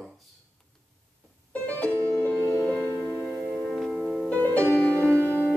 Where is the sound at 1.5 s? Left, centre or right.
Left.